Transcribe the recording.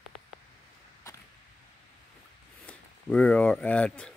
We are at